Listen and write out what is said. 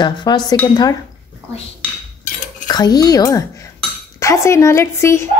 First, second, third खै हो, थाहा छैन। Let's see.